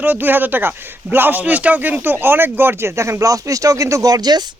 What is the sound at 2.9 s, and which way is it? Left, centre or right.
Speech, right.